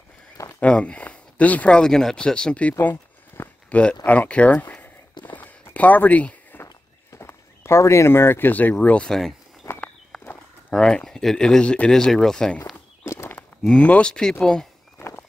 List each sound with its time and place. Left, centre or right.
0.6 s speech: centre
1.8 s speech: centre
2.8 s a sound: left
5.2 s walk: left
6.6 s walk: left
9.0 s speech: centre
9.6 s walk: left
10.7 s speech: centre
13.0 s walk: left
13.6 s speech: centre
15.0 s walk: left